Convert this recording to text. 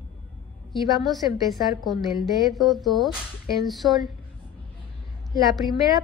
Y vamos a empezar con el dedo 2 en sol. La primera